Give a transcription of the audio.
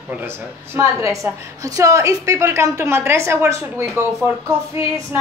Manresa. Manresa. So if people come to Manresa, where should we go for coffee,